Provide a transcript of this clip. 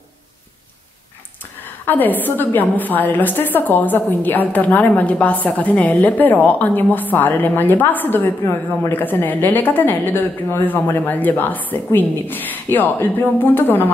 Adesso dobbiamo fare la stessa cosa, quindi alternare maglie basse a catenelle, però andiamo a fare le maglie basse dove prima avevamo le catenelle e le catenelle dove prima avevamo le maglie basse. Quindi io ho il primo punto che è una